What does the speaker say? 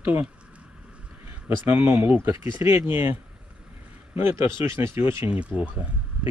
В основном луковки средние, но это в сущности очень неплохо.